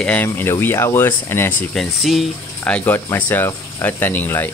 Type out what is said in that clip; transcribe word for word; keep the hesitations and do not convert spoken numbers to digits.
A M in the wee hours, and as you can see, I got myself a tanning light.